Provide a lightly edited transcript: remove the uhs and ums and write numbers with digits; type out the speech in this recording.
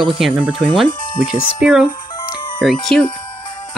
Looking at number 21, which is Spearow. Very cute.